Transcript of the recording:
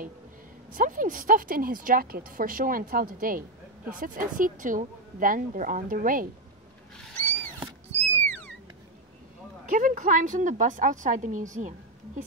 Something stuffed in his jacket for show and tell today. He sits in seat 2, then they're on their way. Kevin climbs on the bus outside the museum. He